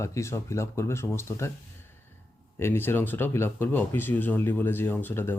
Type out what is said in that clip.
বাকি সব fill up করবে সমস্তটাই। এই নিচের অংশটাও ফিল আপ করবে। Office use only বলে যে অংশটা দেওয়া।